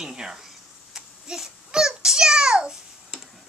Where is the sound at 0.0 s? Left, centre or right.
Centre.